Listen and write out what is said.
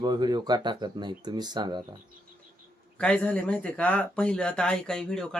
Video का टाकत नाही, तुम्हीच सांगा आता. काय झाले माहितीये का, पहिलं आता आई काही व्हिडिओ.